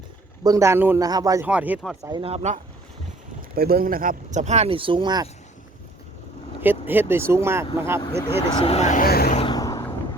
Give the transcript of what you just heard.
เบื้องด้านนู้นนะครับ ว่าฮอดเฮ็ดฮอดใสนะครับเนาะ ไปเบิ้งนะครับสะพานนี่สูงมาก เฮ็ดได้สูงมากนะครับเฮ็ดได้สูงมากเลย